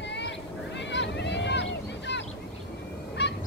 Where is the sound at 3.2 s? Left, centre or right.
Left.